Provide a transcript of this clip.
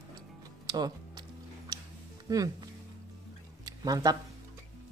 Oh. Mantap.